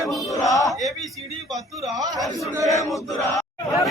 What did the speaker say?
ABCD వద్దురా.